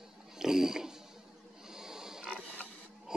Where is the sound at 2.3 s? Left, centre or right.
Left.